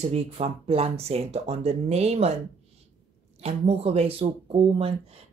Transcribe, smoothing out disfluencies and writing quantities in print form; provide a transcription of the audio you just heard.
Week van plan zijn te ondernemen. En mogen wij zo komen.